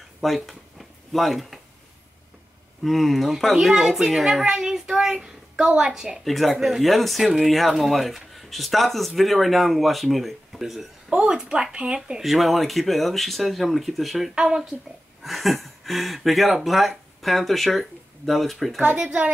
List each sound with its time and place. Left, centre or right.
0.2 s a sound: centre
2.8 s a child's voice: centre
6.2 s speech: centre
12.2 s speech: centre
14.3 s speech: centre
15.2 s speech: centre
18.8 s speech: right